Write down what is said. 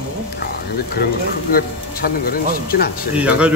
아, 근데 그런 거 큰 거 찾는 거는 쉽진 않지. 이 양갈비.